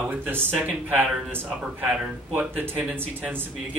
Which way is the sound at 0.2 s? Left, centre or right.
Right.